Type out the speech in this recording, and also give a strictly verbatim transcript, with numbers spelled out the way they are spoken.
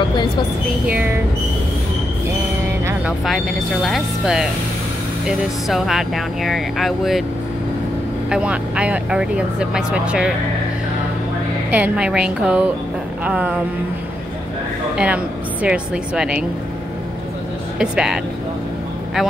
Brooklyn is supposed to be here in, I don't know, five minutes or less, but it is so hot down here. I would, I want, I already unzipped my sweatshirt and my raincoat, um, and I'm seriously sweating. It's bad. I want.